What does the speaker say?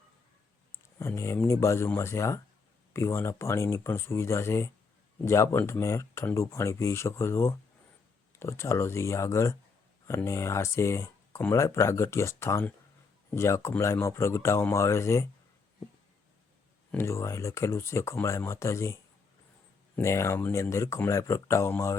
અને એમની બાજુમાં છે આ પીવાના પાણીની પણ સુવિધા છે, જ્યાં પણ તમે ઠંડુ પાણી પી શકો છો. તો ચાલો જઈએ આગળ. અને આ છે કમળાઈ પ્રાગટ્ય સ્થાન, જ્યાં કમળાઈમાં પ્રગટાવવામાં આવે છે. જો અહીં લખેલું છે કમળાઈ માતાજી, ને આમની અંદર કમળાઈ પ્રગટાવવામાં આવે.